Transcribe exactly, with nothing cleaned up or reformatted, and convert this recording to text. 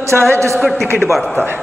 चाहे जिसको टिकट बांटता है।